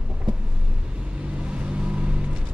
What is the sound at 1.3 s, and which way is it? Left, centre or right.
Vehicle, right.